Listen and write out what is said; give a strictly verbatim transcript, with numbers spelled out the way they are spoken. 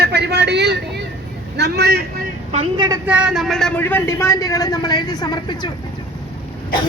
പരിപാടിയിൽ നമ്മൾ പങ്കെടുത്ത് നമ്മളുടെ മുഴുവൻ ഡിമാൻഡുകളും നമ്മൾ എഴുതി സമർപ്പിച്ചു.